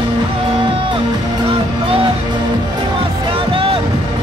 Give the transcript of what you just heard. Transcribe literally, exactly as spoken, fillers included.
Ini masih ada.